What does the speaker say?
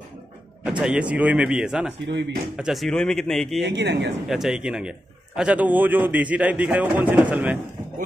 अच्छा, ये सिरोही में भी है ऐसा ना? सिरोही भी है। अच्छा, सिरोही में कितने? एक ही है? एक ही नंग है। अच्छा, एक ही नंग है। अच्छा, तो वो जो देसी टाइप दिख रहा है वो कौन सी नस्ल में है? वो।